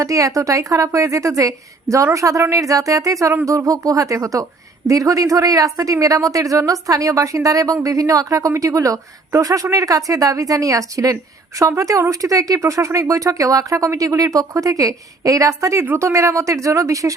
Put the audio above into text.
এতটাই খারাপ হয়ে যেত যে জনসাধারণের যাতায়াতে চরম দুর্ভোগ পোহাতে হতো। দীর্ঘদিন ধরে এই রাস্তাটি মেরামতের জন্য স্থানীয় বাসিন্দারা এবং বিভিন্ন আখড়া কমিটিগুলো প্রশাসনের কাছে দাবি জানিয়ে আসছিলেন। সম্প্রতি অনুষ্ঠিত একটি প্রশাসনিক বৈঠকেও আখড়া কমিটিগুলির পক্ষ থেকে এই রাস্তাটি দ্রুত মেরামতের জন্য বিশেষ